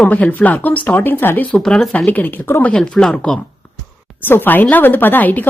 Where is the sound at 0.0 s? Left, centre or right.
Left.